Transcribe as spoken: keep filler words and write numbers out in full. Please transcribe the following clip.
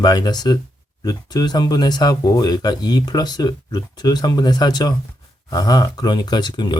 마이너스 루트 삼분의 사고 얘가 이 플러스 루트 삼분의 사죠. 아하, 그러니까 지금.